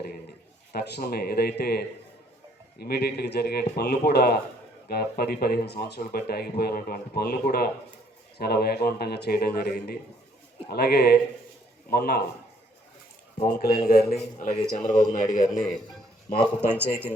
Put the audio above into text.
జరిగింది. తక్షణమే ఏదైతే ఇమీడియట్గా జరిగే పనులు కూడా 10-15 సంవత్సరాలు బట్టి ఆగిపోయినటువంటి పనులు కూడా చాలా వేగవంతంగా చేయడం జరిగింది. అలాగే మొన్న పవన్ కళ్యాణ్ గారిని అలాగే చంద్రబాబు నాయుడు గారిని మాకు పంచాయతీ.